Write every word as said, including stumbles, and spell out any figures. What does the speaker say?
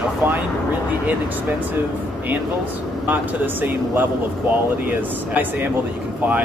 Find really inexpensive anvils, not to the same level of quality as a nice anvil that you can find.